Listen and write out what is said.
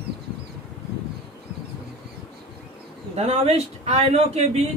धनाविष्ट आयनों के बीच